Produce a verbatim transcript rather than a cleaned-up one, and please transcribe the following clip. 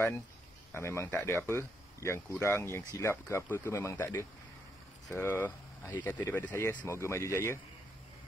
Ha, memang tak ada apa yang kurang, yang silap ke apa ke, memang tak ada. So, akhir kata daripada saya, semoga maju jaya.